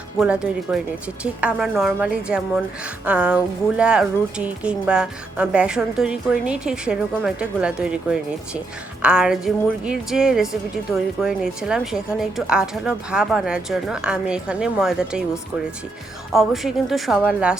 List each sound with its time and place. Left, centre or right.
0.2 s a woman's voice: centre
16.3 s a woman's voice: centre